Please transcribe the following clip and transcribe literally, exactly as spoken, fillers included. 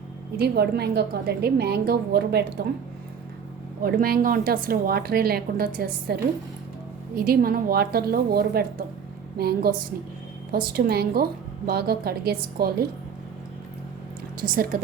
ఇది వడి మ్యాంగో కాదండి, మ్యాంగో ఊరబెడతాం. వడి మ్యాంగో అంటే అసలు వాటరే లేకుండా చేస్తారు. ఇది మనం వాటర్లో ఊరబెడతాం మ్యాంగోస్ని. ఫస్ట్ మ్యాంగో బాగా కడిగేసుకోవాలి. చూసారు కదా.